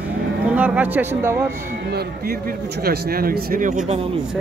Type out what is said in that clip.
Bunlar kaç yaşında var? Bunlar 1-1,5 yaşında, yani seneye kurban oluyor.